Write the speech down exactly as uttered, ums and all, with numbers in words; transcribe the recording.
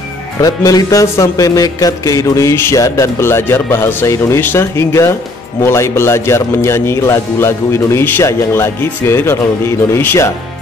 Red Melita sampai nekat ke Indonesia dan belajar bahasa Indonesia hingga mulai belajar menyanyi lagu-lagu Indonesia yang lagi viral di Indonesia.